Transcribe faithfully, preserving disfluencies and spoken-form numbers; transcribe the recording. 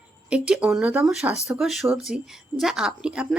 একটি অন্যতম স্বাস্থ্যকর সবজি যা আপনি আপনার।